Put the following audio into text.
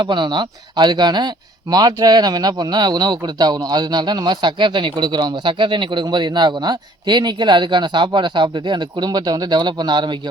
பண்ணணும்னா அதுக்கான மாற்றாக நம்ம என்ன பண்ணால் உணவு கொடுத்தாகணும். அதனால தான் நம்ம சக்கரை தண்ணி கொடுக்குறோம். நம்ம சக்கரை தண்ணி கொடுக்கும்போது என்ன ஆகும்னா தேனீக்கள் அதுக்கான சாப்பாடை சாப்பிட்டுட்டு அந்த குடும்பத்தை வந்து டெவலப் பண்ண ஆரம்பிக்கும்.